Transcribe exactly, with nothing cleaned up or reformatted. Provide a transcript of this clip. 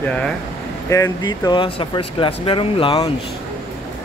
Yeah. And dito sa first class, merong lounge.